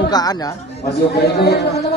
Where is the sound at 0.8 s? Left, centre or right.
Left.